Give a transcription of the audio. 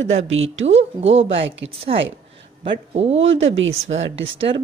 The bee to go back its hive. But all the bees were disturbed.